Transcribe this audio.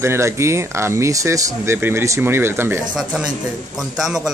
Tener aquí a mises de primerísimo nivel también. Exactamente, contamos con